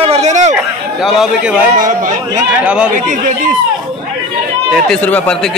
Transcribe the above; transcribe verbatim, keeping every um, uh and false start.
क्या भाव बिके भाई? क्या भाव बिके? तैतीस रुपये प्रति।